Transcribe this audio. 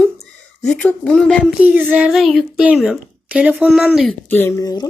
YouTube bunu ben bilgisayardan yükleyemiyorum. Telefondan da yükleyemiyorum.